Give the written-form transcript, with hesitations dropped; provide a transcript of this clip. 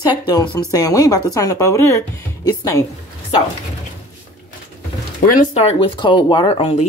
Protect them from saying, we ain't about to turn up over there. It's stained. So we're gonna start with cold water only.